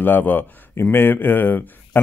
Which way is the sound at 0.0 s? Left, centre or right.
Left.